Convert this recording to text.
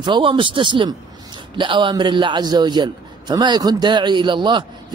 فهو مستسلم لأوامر الله عز وجل، فما يكون داعي إلى الله.